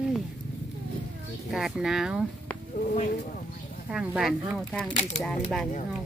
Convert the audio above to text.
ย อากาศหนาว ทางบ้านเฮา ทางอีสานบ้านเฮา